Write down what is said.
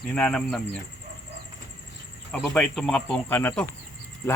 Ninanamnam niya. Mababait itong mga pongkan na to.